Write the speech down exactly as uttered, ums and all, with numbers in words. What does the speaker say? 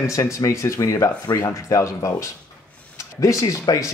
Centimeters, we need about three hundred thousand volts. This is basically